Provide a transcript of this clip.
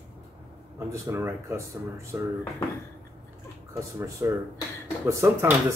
I'm just going to write customer served, customer served. But sometimes it's